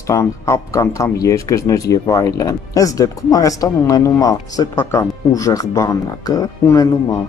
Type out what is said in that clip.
ՀԱՊԿ անդամ երկրներ եւ այլն։ Այս դեպքում Հայաստանը ունենում է սեփական ուժեղ բանակը, ունենում է